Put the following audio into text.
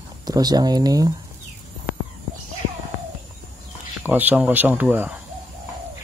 Terus yang ini 002.